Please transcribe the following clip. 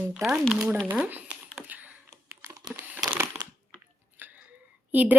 ಅಂತ ನೋಡೋಣ.